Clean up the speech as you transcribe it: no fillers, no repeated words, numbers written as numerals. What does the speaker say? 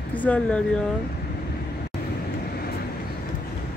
Güzeller ya.